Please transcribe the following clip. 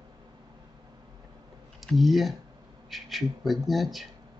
Е. Чуть-чуть поднять.